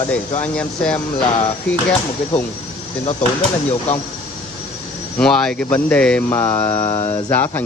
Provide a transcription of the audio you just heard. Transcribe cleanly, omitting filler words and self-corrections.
Để cho anh em xem là khi ghép một cái thùng thì nó tốn rất là nhiều công. Ngoài cái vấn đề mà giá thành.